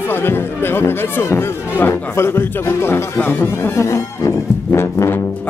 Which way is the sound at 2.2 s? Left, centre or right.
Left.